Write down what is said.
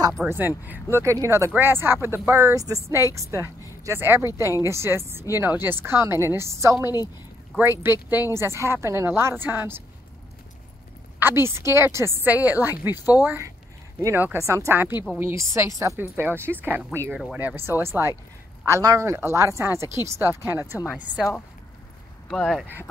And look at, you know, the grasshopper, the birds, the snakes, the just everything is just, you know, just coming. And there's so many great big things that's happening. A lot of times I be scared to say it like before, you know, because sometimes people, when you say stuff, people say, oh, she's kind of weird or whatever. So it's like I learned a lot of times to keep stuff kind of to myself. But